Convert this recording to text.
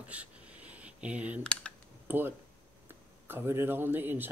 And covered it on the inside.